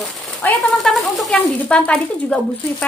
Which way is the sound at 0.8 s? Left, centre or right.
Centre.